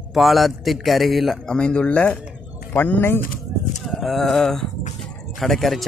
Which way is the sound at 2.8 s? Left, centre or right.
Left.